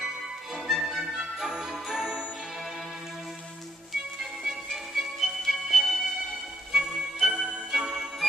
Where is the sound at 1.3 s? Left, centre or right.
Centre.